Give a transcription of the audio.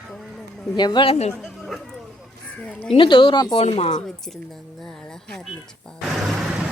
எவ்வளோ இன்னும் தூரம் போகணுமா? வச்சுருந்தாங்க. அழகாக இருந்துச்சு பார்க்க.